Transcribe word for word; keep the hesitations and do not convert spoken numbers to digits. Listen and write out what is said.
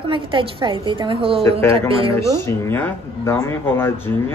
Como é que o Ted faz? Ele dá um enrolou no Você pega uma cabelo. Mechinha, dá uma enroladinha.